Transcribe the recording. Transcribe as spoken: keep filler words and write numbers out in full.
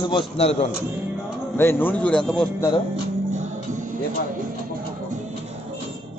పోస్తున్నారు చూడండి. రే నూనె చూడు ఎంత పోస్తున్నారు దీపానికి.